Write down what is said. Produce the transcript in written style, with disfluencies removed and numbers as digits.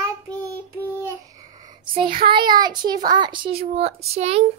Say hi, Archie, if Archie's watching.